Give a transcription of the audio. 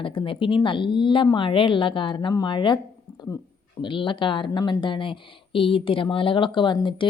നടക്കുന്നത്. പിന്നെ ഈ നല്ല മഴയുള്ള കാരണം എന്താണ്, ഈ തിരമാലകളൊക്കെ വന്നിട്ട്.